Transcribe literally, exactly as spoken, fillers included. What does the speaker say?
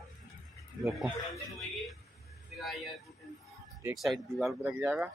देखो एक साइड दीवार पर रख जाएगा।